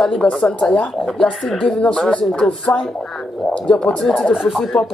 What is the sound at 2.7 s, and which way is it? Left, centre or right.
Speech, left.